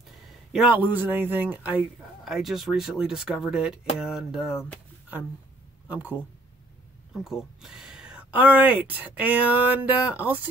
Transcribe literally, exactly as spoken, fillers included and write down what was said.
You're not losing anything. I, I just recently discovered it, and uh, I'm, I'm cool. I'm cool. All right, and uh, I'll see.